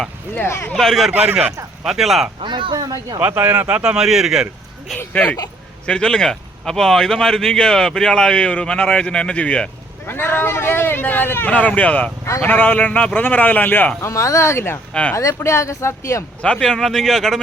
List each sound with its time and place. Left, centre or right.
0.3 s speech: left
0.7 s speech: centre
2.7 s speech: right
3.2 s speech: right
3.8 s speech: centre
4.9 s speech: left
5.8 s speech: centre
10.1 s speech: left
11.5 s speech: left
14.0 s speech: left
15.1 s speech: left
16.4 s speech: centre